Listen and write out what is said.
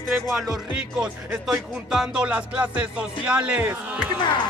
Entrego a los ricos, estoy juntando las clases sociales.